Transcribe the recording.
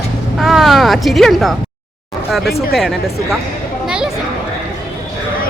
ആ, ചിരിയുണ്ടോ? ബസൂക്കയാണ്, ബസൂക്ക. നല്ല സിനിമ.